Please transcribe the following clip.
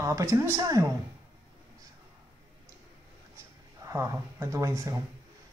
आप HNU से आए हो? हाँ हाँ, मैं तो वहीं से हूँ।